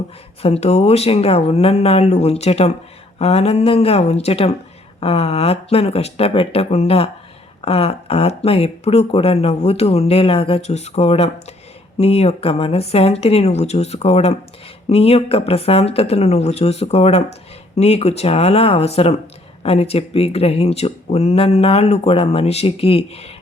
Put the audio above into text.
సంతోషంగా ఉన్నన్నాళ్ళు ఉంచటం, ఆనందంగా ఉంచటం, ఆ ఆత్మను కష్టపెట్టకుండా ఆ ఆత్మ ఎప్పుడూ కూడా నవ్వుతూ ఉండేలాగా చూసుకోవడం, నీ యొక్క మనశ్శాంతిని నువ్వు చూసుకోవడం, నీ యొక్క ప్రశాంతతను నువ్వు చూసుకోవడం నీకు చాలా అవసరం అని చెప్పి గ్రహించు. ఉన్నన్నాళ్ళు కూడా మనిషికి.